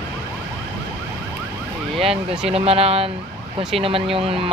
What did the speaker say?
Ayan, kung sino man yung